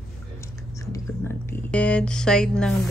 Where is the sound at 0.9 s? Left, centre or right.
Centre.